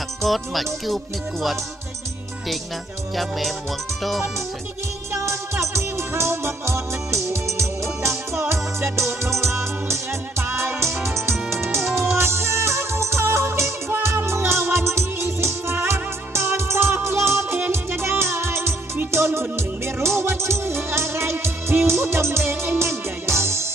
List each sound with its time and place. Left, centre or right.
0.2 s music: centre
3.2 s music: centre
5.1 s music: right